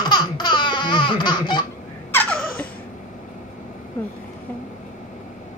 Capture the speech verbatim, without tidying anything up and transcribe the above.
(no speech)